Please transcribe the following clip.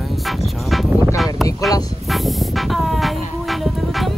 Por cavernícolas. Ay, Willow, ¿te gustan?